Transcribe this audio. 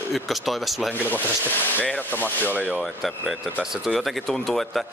Ykköstoive sulle henkilökohtaisesti? Ehdottomasti oli joo, että tässä jotenkin tuntuu, että